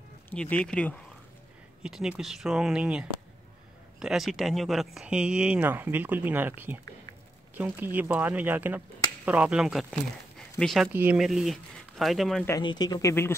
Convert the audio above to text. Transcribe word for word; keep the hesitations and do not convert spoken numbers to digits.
ये देख रहे हो, इतनी कोई स्ट्रॉन्ग नहीं है। तो ऐसी टहनियों को रखें ये ही ना, बिल्कुल भी ना रखिए, क्योंकि ये बाद में जाके ना प्रॉब्लम करती हैं। बेशक ये मेरे लिए फ़ायदेमंद टहनी थी क्योंकि बिल्कुल।